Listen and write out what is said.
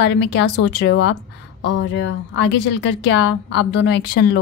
बारे में क्या सोच रहे हो आप और आगे चलकर क्या आप दोनों एक्शन लो।